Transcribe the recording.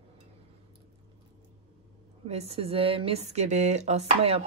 Ve size mis gibi asma.